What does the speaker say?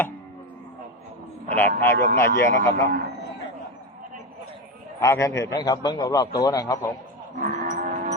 ตลาดนายมนาเยียนะครับเนาะ พาแฟนเพจแฟนครับเบิ้งรอบๆตัวนะครับผม